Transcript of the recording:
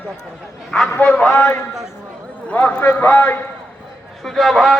আকবর ভাই, মোর্শেদ ভাই, সুজা ভাই।